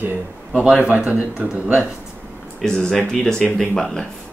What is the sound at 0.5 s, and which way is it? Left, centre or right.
A man's voice, centre.